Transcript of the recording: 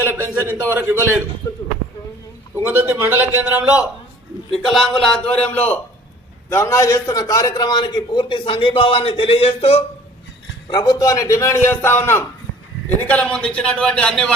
Pension ఇంతవరకు ఇవ్వలేదు. తుంగతుర్తి మండల కేంద్రంలో వికలాంగుల ఆధ్వర్యంలో ధర్నా చేస్తున్న కార్యక్రమానికి పూర్తి సంఘీభావాన్ని తెలియజేస్తూ ప్రభుత్వాన్ని డిమాండ్ చేస్తా ఉన్నాం. ఎన్నికల ముందు ఇచ్చినటువంటి అన్ని